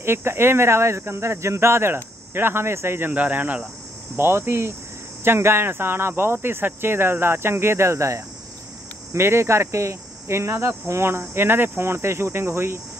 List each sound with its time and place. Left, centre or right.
0.0 s speech: right
3.1 s speech: right
4.2 s speech: right